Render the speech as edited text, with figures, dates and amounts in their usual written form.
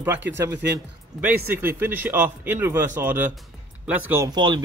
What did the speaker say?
Brackets, everything. Basically finish it off in reverse order. Let's go. I'm falling.